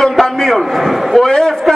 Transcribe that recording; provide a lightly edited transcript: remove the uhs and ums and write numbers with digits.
Ταμείων. Ο ΕΦΚΑ.